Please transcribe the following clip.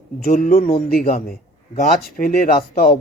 জ্বলল নন্দীগ্রামে। গাছ ফেলে রাস্তা।